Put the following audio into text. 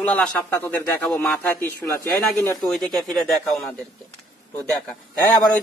ত্রিশূলালা সাপটা তোদের দেখাবো, মাথায় ত্রিশূল আছে। এই নাগিন একটু ওইদিকে ফিরে দেখা ওনাদেরকে, তো দেখা। হ্যাঁ আবার ওই।